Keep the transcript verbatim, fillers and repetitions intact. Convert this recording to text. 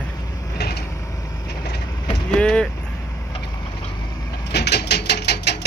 ये।